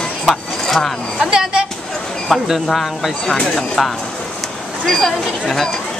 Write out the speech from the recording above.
บัตรผ่าน บัตรเดินทางไปสถานีต่างๆนะฮะ